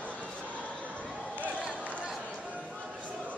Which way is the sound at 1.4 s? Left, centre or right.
Right.